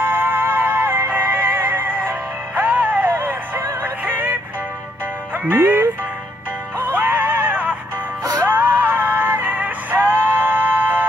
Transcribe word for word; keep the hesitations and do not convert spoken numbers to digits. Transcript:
Hey, keep me where the light is shining.